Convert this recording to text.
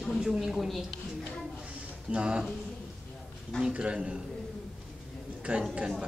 Hujung minggu ni. Nak, ini kerana ikan-ikan.